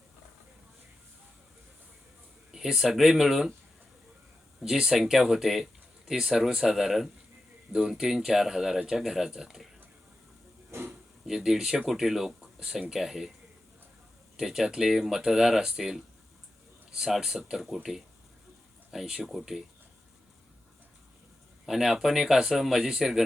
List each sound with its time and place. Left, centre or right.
2.5 s speech: centre
4.6 s speech: centre
10.7 s a sound: right
11.3 s speech: centre
14.3 s speech: centre
18.9 s speech: centre
21.7 s speech: centre